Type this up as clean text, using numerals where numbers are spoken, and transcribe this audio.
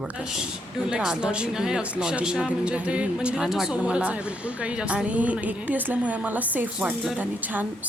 करते. नंतर आदर्श ड्युलेक्स लॉजिंग आहे. डिलक्स लॉजिंगमध्ये मी अक्षरशः म्हणजे ते राहिली, छान मंदिराच्या समोरच वाटलं मला आहे, बिलकुल काही जास्त दूर नाही. आणि एकटी असल्यामुळे मला सेफ वाटलं. त्यांनी छान.